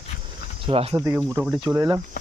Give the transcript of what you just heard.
তো রাস্তার দিকে মোটামুটি চলে এলাম।